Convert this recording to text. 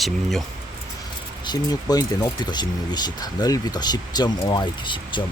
16포인트, 높이도 16이시다. 넓이도 10.5 이렇게 10.5.